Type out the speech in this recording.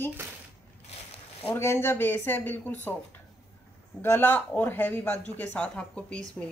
Organza base है, बिल्कुल soft गला और हैवी बाजू के साथ आपको पीस मिलेगा।